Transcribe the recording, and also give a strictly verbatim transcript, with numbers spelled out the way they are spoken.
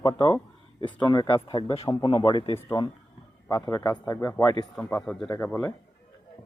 পাটাও স্টোনের কাজ থাকবে, সম্পূর্ণ বডিতে স্টোন পাথরের কাজ থাকবে, হোয়াইট স্টোন পাথর যেটাকে বলে।